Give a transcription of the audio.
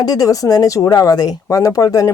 ആദ്യ ദിവസം തന്നെ ചൂടാവാതെ വന്നപ്പോൾ തന്നെ.